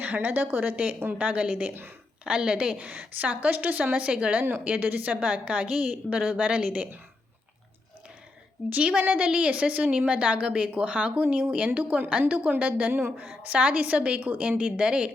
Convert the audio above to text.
ಹಣದ ಕೊರತೆ ಉಂಟಾಗಲಿದೆ. ಅಲ್ಲದೆ ಸಾಕಷ್ಟು ಸಮಸ್ಯೆಗಳನ್ನು ಎದುರಿಸಬೇಕಾಗಿ ಬರಲಿದೆ. ಜೀವನದಲ್ಲಿ ಯಶಸ್ಸು ನಿಮ್ಮದಾಗಬೇಕು ಹಾಗೂ ನೀವು ಅಂದುಕೊಂಡದ್ದನ್ನು ಸಾಧಿಸಬೇಕು ಎಂದಿದ್ದರೆ.